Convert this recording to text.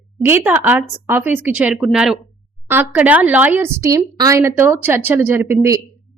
Gita arts ఆఫీస్కి చేరుకున్నారు. అక్కడ లాయర్స్ టీం ఆయనతో చర్చలు జరిపింది.